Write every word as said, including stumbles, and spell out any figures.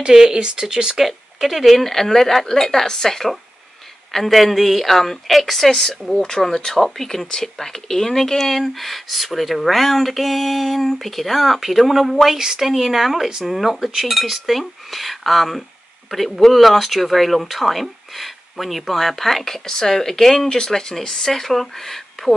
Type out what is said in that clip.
Idea is to just get, get it in and let that, let that settle. And then the um, excess water on the top, you can tip back in again, swill it around again, pick it up. You don't want to waste any enamel. It's not the cheapest thing, um, but it will last you a very long time when you buy a pack. So again, just letting it settle, pour.